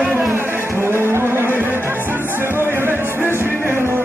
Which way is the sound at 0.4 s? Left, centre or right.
Right.